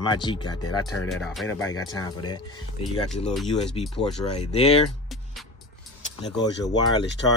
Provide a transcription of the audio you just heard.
My Jeep got that. I turned that off. Ain't nobody got time for that. Then you got your little USB ports right there. There goes your wireless charger.